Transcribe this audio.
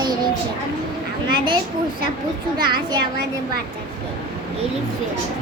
Elephant আমাদের পোষা পশুরা আসে আমাদের বাঁচাতে। এলিফ্যান্ট।